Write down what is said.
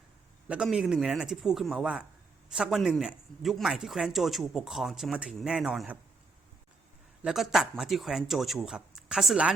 แล้วก็มีหนึ่งในนั้นนะที่พูดขึ้นมาว่า สักวันหนึ่งเนี่ยยุคใหม่ที่แคว้นโจชูปกครองจะมาถึงแน่นอนครับ แล้วก็ตัดมาที่แคว้นโจชูครับคาสึระ